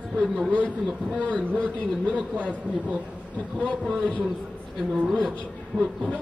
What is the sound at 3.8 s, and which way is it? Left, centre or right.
Speech, centre.